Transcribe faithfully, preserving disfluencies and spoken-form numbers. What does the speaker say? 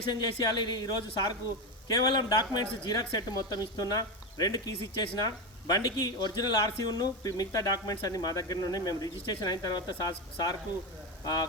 చేసేయాలి. ఈరోజు సార్కు కేవలం documents xerox set మొత్తం ఇస్తున్నా, రెండు కీస్ ఇచ్చేసిన. బండికి ఒరిజినల్ ఆర్సీ ఉన్ను, మిగతా డాక్యుమెంట్స్ అన్ని మా దగ్గర ఉన్నాయి. మేము రిజిస్ట్రేషన్ అయిన తర్వాత సార్ సార్కు. ఆ,